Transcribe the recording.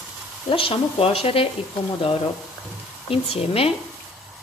Lasciamo cuocere il pomodoro insieme.